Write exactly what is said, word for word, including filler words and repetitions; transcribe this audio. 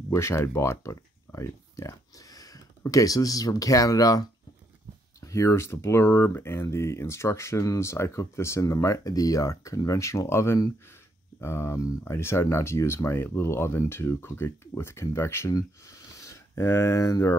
Wish I had bought, but I, yeah. Okay, so this is from Canada. Here's the blurb and the instructions. I cooked this in the, the uh, conventional oven. Um, I decided not to use my little oven to cook it with convection. And there are